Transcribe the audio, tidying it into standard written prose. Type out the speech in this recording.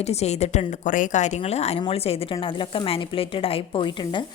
ചെയ്തിട്ടുണ്ട്, കുറേ കാര്യങ്ങൾ അനുമോൾ ചെയ്തിട്ടുണ്ട്, അതിലൊക്കെ മാനിപ്പുലേറ്റഡ് ആയി പോയിട്ടുണ്ട്.